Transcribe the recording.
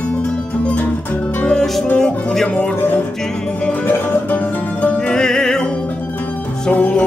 Mas louco de amor por ti, eu sou.